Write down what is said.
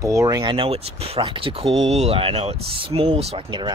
Boring. I know it's practical. I know it's small, so I can get around.